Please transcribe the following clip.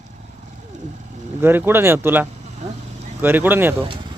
घरी कुठं नेतो तुला? घरी कुठं नेतो?